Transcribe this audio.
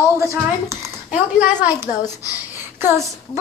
All the time. I hope you guys like those. Because